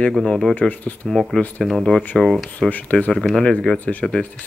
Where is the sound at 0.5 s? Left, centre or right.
Left.